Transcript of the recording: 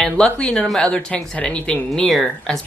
And luckily none of my other tanks had anything near as